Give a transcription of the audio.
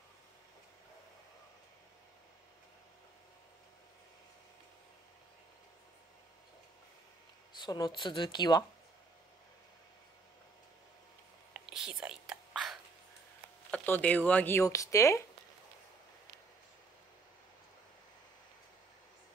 その続きは膝痛。後で上着を着て。